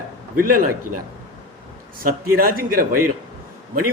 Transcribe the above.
வில்லனாக்கினார். சத்யராஜுங்கிற வைரம். மணி.